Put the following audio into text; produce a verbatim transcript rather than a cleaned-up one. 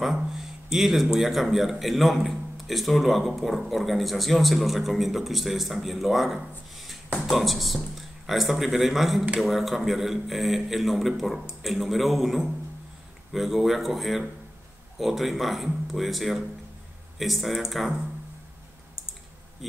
Y les voy a cambiar el nombre. Esto lo hago por organización, se los recomiendo que ustedes también lo hagan. Entonces, a esta primera imagen le voy a cambiar el, eh, el nombre por el número uno. Luego voy a coger otra imagen, puede ser esta de acá.